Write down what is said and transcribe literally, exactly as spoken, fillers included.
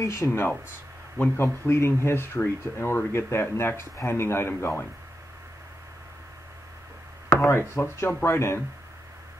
Notes when completing history to, in order to get that next pending item going. All right, so let's jump right in.